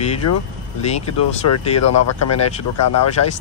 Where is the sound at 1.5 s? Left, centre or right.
Left.